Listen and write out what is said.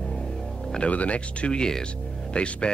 And over the next 2 years, they spare